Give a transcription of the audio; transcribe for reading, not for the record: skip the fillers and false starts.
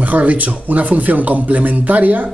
Mejor dicho, una función complementaria.